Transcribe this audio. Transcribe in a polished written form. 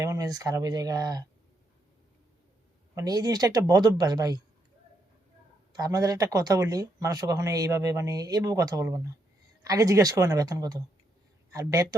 এমন মেজাজ খারাপ হয়ে যায়। মানে এই জিনিসটা একটা বদ অভ্যাস ভাই। তো আপনাদের একটা কথা বলি, মানুষ কখনো এইভাবে মানে এইভাবে কথা বলবো না, আগে জিজ্ঞেস করে না বেতন কত। আর বেতন।